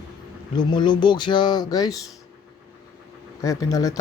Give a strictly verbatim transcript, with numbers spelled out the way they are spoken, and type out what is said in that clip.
Lumulubog siya guys. Kaya pinalitan.